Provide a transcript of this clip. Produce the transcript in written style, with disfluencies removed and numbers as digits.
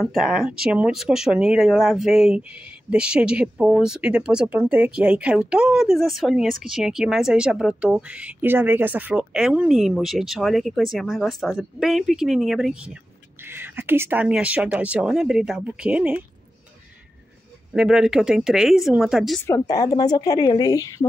Plantar. Tinha muitos cochonilha, eu lavei, deixei de repouso e depois eu plantei aqui. Aí caiu todas as folhinhas que tinha aqui, mas aí já brotou e já veio que essa flor é um mimo, gente. Olha que coisinha mais gostosa, bem pequenininha, branquinha. Aqui está a minha xodózona, Bridal Bouquet, né? Lembrando que eu tenho três, uma tá desplantada, mas eu quero ir ali.